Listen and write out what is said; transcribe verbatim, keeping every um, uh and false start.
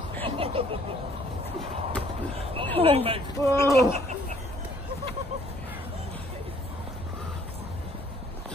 Oh.